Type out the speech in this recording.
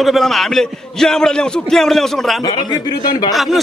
बेलामा हामीले यहाँबाट ल्याउँछौँ त्यहाँबाट ल्याउँछौँ भनेर हामीले आफ्नो।